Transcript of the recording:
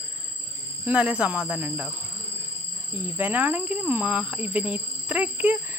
എന്നാലേ സമാധാനം ഉണ്ടാവും. ഇവനാണെങ്കിൽ ഇവൻ ഇത്രയ്ക്ക്.